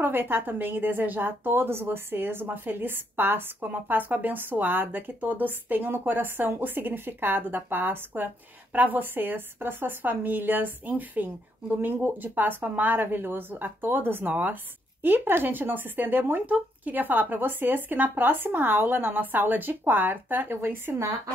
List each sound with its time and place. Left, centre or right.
0.0 s a woman's voice: right